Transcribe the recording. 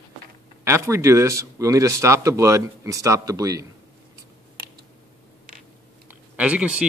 After we do this, we will need to stop the blood and stop the bleeding. As you can see